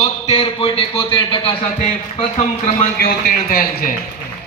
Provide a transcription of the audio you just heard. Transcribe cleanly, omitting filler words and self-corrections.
73.71% સાથે પ્રથમ ક્રમાંકે ઉત્તીર્ણ થયેલ છે.